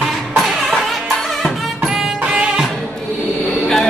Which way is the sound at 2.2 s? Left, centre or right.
Right.